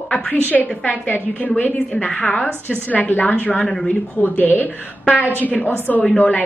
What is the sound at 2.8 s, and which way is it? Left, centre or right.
A woman's voice, left.